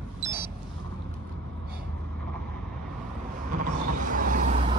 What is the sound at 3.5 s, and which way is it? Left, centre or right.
Vehicle, right.